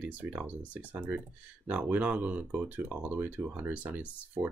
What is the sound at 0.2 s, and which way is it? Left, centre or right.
Speech, right.